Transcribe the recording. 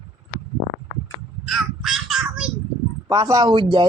પાછા હુઈ જાય.